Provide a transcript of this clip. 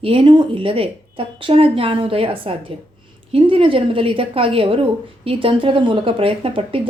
ಏನೂ ಇಲ್ಲದೆ ತಕ್ಷಣ ಜ್ಞಾನೋದಯ ಅಸಾಧ್ಯ. ಹಿಂದಿನ ಜನ್ಮದಲ್ಲಿ ಇದಕ್ಕಾಗಿ ಅವರು ಈ ತಂತ್ರದ ಮೂಲಕ ಪ್ರಯತ್ನ ಪಟ್ಟಿದ್ದಾರೆ.